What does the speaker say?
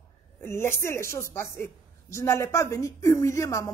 Laissez les choses passer. Je n'allais pas venir humilier ma maman.